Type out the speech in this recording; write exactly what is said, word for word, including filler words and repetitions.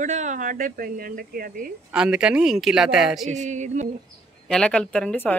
కూడా హార్డ్ అయిపోయింది ఎండకి అది. అందుకని ఇంక ఇలా తయారు చేసి ఎలా కలుపుతారండి సాయిల్?